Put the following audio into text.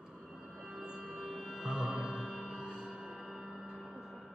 हाँ।